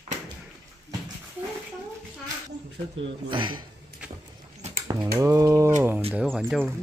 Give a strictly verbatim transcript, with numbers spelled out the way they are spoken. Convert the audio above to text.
Ồ, đỡ khoảng châu.